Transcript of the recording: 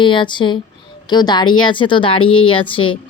আছে, কেউ দাঁড়িয়ে আছে তো দাঁড়িয়েই আছে।